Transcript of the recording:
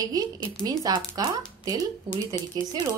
It means आपका तिल पूरी तरीके से रोस्ट।